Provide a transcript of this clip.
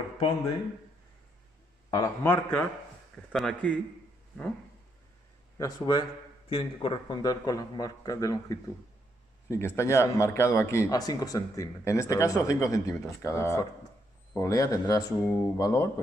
Corresponden a las marcas que están aquí, ¿no? Y a su vez tienen que corresponder con las marcas de longitud. Sí, que está ya marcado aquí. A 5 centímetros. En este caso, 5 centímetros. Cada polea tendrá su valor.